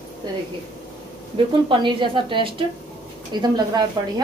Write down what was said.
तो देखिए बिल्कुल पनीर जैसा टेस्ट एकदम लग रहा है, बढ़िया।